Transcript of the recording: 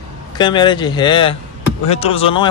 Câmera de ré, o retrovisor não é